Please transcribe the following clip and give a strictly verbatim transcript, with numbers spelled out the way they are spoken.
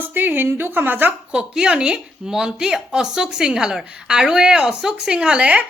হিন্দু সমাজক সকিয়নি মন্ত্ৰী অশোক সিংহালৰ। আৰু এই অশোক সিংহালে।